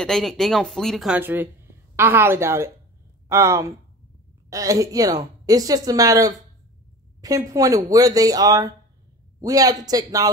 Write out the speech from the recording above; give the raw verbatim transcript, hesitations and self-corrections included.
They they gonna flee the country. I highly doubt it. Um, you know, it's just a matter of pinpointing where they are. We have the technology.